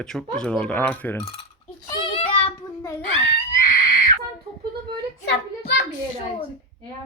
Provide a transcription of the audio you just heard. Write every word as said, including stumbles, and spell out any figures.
Çok güzel oldu. Aferin. İçeri daha bunları. Sen topunu böyle koyabilirsin bir yere azıcık. Eğer